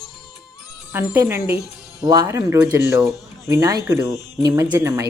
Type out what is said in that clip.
అంతేనండి, వారం రోజుల్లో వినాయకుడు నిమజ్జనమై.